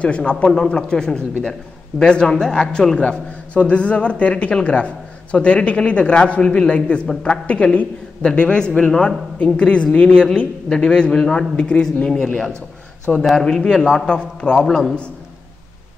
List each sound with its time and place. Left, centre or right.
0.0 s a man's voice: centre